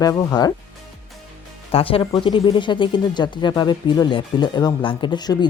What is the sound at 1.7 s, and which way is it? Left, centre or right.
Speech, left.